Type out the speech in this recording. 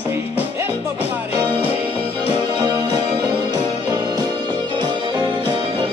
E pi fari.